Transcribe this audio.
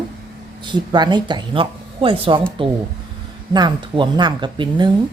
คิดว่าในใจเนาะ ควายสองตัว น้ำท่วม น้ำก็เป็นหนึ่ง